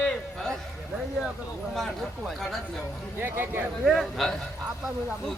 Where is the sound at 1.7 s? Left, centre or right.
Centre.